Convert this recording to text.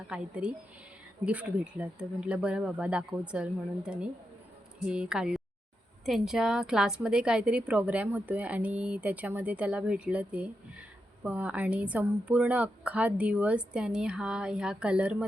काहीतरी गिफ्ट भेटलं. तर म्हटलं, बरं बाबा, दाखव चल, म्हणून त्यांनी हे काढलं. त्यांच्या क्लासमध्ये काहीतरी प्रोग्रॅम होतो आहे आणि त्याच्यामध्ये त्याला भेटलं ते. आणि संपूर्ण अख्खा दिवस त्याने ह्या कलरमध्ये.